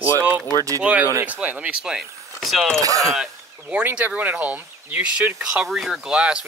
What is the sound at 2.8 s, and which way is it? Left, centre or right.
Mechanisms, right.